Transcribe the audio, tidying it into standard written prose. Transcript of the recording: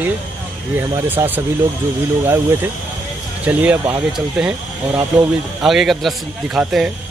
ये हमारे साथ सभी लोग जो भी लोग आए हुए थे। चलिए अब आगे चलते हैं और आप लोग भी आगे का दृश्य दिखाते हैं।